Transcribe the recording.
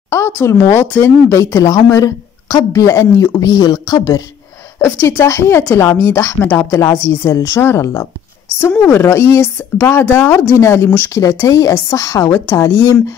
أعطوا المواطن بيت العمر قبل أن يؤويه القبر. افتتاحية العميد أحمد عبد العزيز الجارالله. سمو الرئيس، بعد عرضنا لمشكلتي الصحة والتعليم.